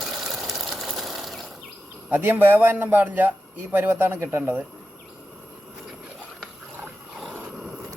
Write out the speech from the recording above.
അധികം വേവാനൊന്നും പാടില്ല, ഈ പരുവത്താണ് കിട്ടേണ്ടത്.